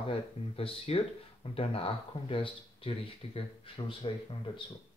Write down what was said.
Arbeiten passiert und danach kommt erst die richtige Schlussrechnung dazu.